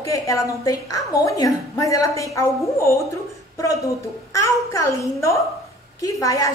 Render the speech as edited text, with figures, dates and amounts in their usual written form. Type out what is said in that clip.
Porque ela não tem amônia, mas ela tem algum outro produto alcalino que vai